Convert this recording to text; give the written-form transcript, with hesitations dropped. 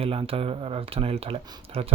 ಇಲ್ಲ ಅಂತ ರಚನಾ ಹೇಳ್ತಾಳೆ. ರಚನಾ.